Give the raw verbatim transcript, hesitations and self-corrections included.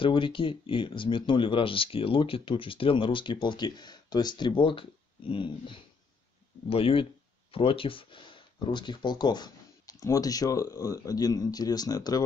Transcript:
Траву реки и взметнули вражеские луки тучу стрел на русские полки. То есть Стрибог воюет против русских полков. Вот еще один интересный отрывок.